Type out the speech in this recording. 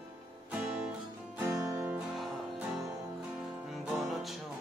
Haluk bono.